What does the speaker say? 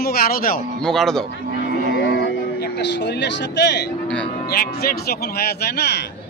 মুখ আরো দাও, মুখ আরো দাও। একটা শরীরের সাথে একজেট যখন হয়ে যায় না।